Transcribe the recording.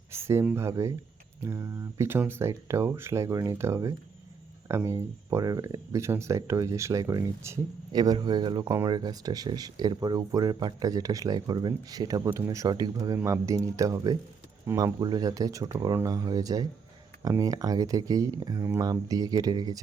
সেমভাবে পিছন সাইডটাও সেলাই করে নিতে হবে। আমি পরের পিছন সাইডটা ওই যে সেলাই করে নিচ্ছি। এবার হয়ে গেল কোমরের কাজটা শেষ। এরপরে উপরের পাটটা যেটা সেলাই করবেন সেটা প্রথমে সঠিকভাবে মাপ দিয়ে নিতে হবে, মাপগুলো যাতে ছোট বড় না হয়ে যায়। আমি আগে থেকেই মাপ দিয়ে কেটে রেখেছি।